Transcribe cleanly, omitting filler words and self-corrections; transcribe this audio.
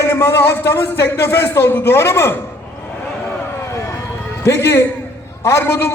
Limanı haftamız Teknofest oldu, doğru mu? Peki Armut'un